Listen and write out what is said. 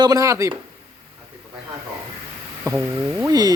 มัน50 50ไป52 โอ้โห